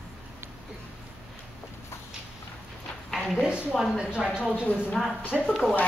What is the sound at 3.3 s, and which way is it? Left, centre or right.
A woman's voice, centre.